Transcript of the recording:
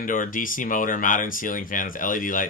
Indoor DC motor modern ceiling fan with LED light.